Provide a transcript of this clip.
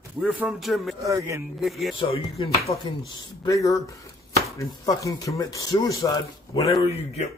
We're from Jamaica, so you can fucking bigger and fucking commit suicide whenever you get.